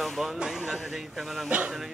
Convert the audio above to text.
ضالا إلا هديته، ولا مبتلى.